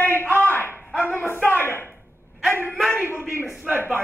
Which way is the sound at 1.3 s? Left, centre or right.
Left.